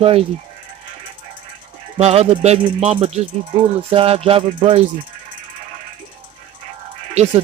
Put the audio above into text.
Crazy. My other baby mama just be bullin', so I drive her brazy. It's a